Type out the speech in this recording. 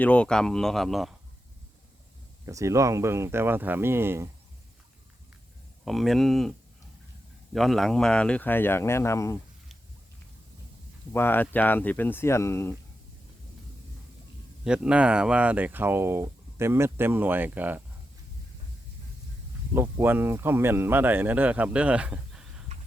กิโลกรัมเนาะครับเนาะ ก็สิลองเบิ่งแต่ว่าถ้ามี คอมเมนต์ ย้อนหลังมาหรือใครอยากแนะนำ ว่าอาจารย์ที่เป็นเซียน เฮ็ดหน้าว่าได้เข้าเต็มเม็ดเต็มหน่วยก็ รบกวนคอมเมนต์มาได้นะเด้อครับเด้อ